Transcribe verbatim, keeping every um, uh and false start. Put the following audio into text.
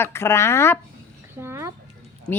ครับ ครับ มี